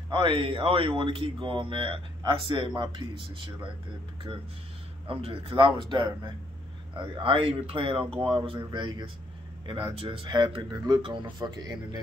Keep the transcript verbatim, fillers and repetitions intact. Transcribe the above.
I ain't, I don't even want to keep going, man. I said my piece and shit like that because I'm just, cause I was there, man. I, I ain't even planning on going. I was in Vegas, and I just happened to look on the fucking internet.